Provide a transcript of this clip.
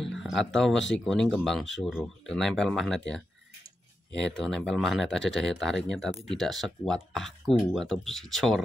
Atau besi kuning kembang suruh. Itu nempel magnet ya. Yaitu nempel magnet, ada daya tariknya tapi tidak sekuat aku atau besi cor.